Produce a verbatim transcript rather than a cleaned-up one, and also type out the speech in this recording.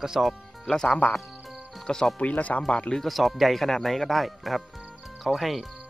กระสอบละสามบาท กระสอบปุ๋ยละสามบาท หรือกระสอบใหญ่ขนาดไหนก็ได้นะครับ เขาให้